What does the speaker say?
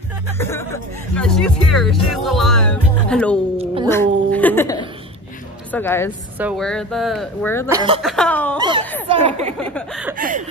Guys, she's here. She's alive. Hello. Hello. So guys, so we're the oh, sorry.